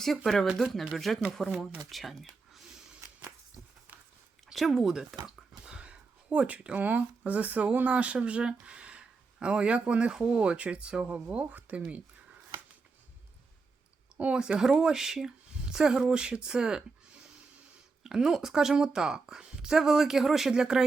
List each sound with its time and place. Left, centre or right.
0.6 s speech: centre
1.9 s a sound: centre
4.5 s speech: centre
5.6 s a sound: right
6.7 s speech: right
14.2 s speech: right
14.4 s a woman's voice: centre